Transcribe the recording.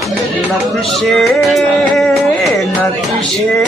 नक्शे नक्शे।